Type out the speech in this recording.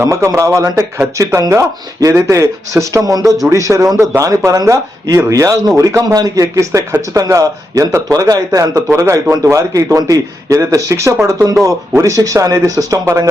నమ్మకం రావాలంటే ఖచ్చితంగా ఏదైతే సిస్టమ్ ఉందో, జ్యుడిషియరీ ఉందో దాని పరంగా ఈ రియాజ్ ను ఉరికంబానికి ఎక్కిస్తే ఖచ్చితంగా ఎంత త్వరగా అయితే అంత త్వరగా ఇటువంటి వారికి ఇటువంటి ఏదైతే శిక్ష పడుతుందో ఉరి శిక్ష అనేది సిస్టమ్ పరంగా.